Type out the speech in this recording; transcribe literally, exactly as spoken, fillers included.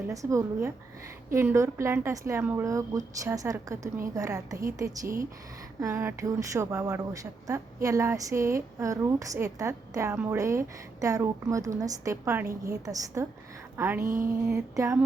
बोलूया. Indoor plant असल्यामुळं गुच्छासारखं तुम्ही घरातही त्याची ठेवून शोभा वाढवू शकता. याला असे रूट्स येतात, त्यामुळे त्या रूटमधूनच ते पाणी घेत असतं आणि त्यामुळे.